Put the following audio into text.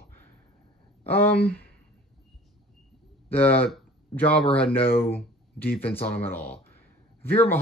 The jobber had no defense on him at all. Veer.